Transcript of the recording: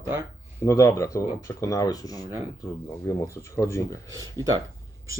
Tak? No dobra, to przekonałeś już, Dobra. Trudno, wiem, o co ci chodzi. Dobra. I tak, przy